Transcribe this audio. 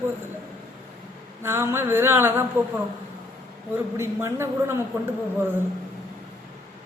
போகிறதில்ல. நாம் வெறும் ஆளாக தான் போக போகிறோம். ஒரு பிடி மண்ணை கூட நம்ம கொண்டு போக போகிறதில்ல.